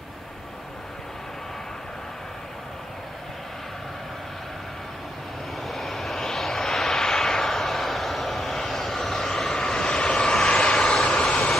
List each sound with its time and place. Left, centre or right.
5.7 s vehicle: centre